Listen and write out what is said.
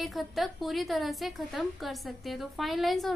एक हद तक पूरी तरह से खत्म कर सकते हैं। तो फाइन लाइंस और